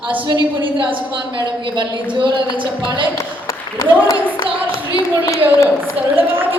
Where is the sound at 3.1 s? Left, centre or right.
Left.